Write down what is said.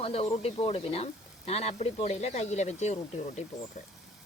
அந்த உருட்டி போடுவினா, நான் அப்படி போடையில் கையில் வச்சு உருட்டி உருட்டி போடுறேன்.